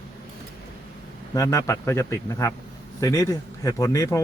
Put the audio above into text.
หน้าปัดก็จะติดนะครับทีนี้เหตุผลนี้เพราะ